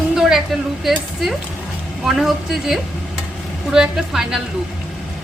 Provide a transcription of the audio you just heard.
সুন্দর একটা লুক এসছে, মনে হচ্ছে যে পুরো একটা ফাইনাল লুক।